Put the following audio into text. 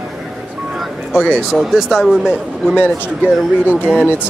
Okay, so this time we managed to get a reading and it's